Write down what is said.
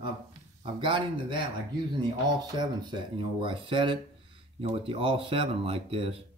I've got into that, like using the all seven set, you know, where I set it, you know, with the all seven like this.